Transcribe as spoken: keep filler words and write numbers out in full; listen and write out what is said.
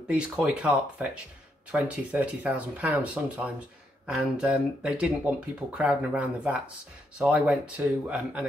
These koi carp fetch twenty, thirty thousand pounds sometimes, and um, they didn't want people crowding around the vats. So I went to um, an